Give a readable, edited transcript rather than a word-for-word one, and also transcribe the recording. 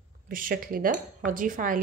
بالشكل ده. هضيف عليه.